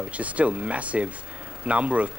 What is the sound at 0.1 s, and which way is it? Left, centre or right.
Speech, right.